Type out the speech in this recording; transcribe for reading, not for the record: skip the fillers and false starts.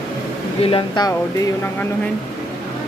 Ilang tao, di yun ang anuhin.